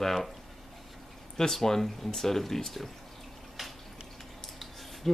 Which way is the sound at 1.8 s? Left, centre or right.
Centre.